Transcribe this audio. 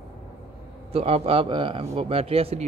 तो आप battery acid.